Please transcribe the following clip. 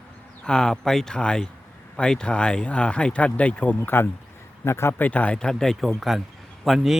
ไปถ่าย ให้ท่านได้ชมกัน นะครับ ไปถ่ายท่านได้ชมกัน วันนี้